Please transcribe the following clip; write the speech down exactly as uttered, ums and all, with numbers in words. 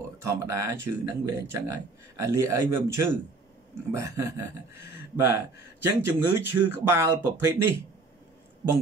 ធម្មតាឈឺហ្នឹងវាអញ្ចឹងហើយ អាលាអីវាមិនឈឺ។ បាទ បាទ អញ្ចឹងជំងឺឈឺក្បាលប្រភេទនេះ។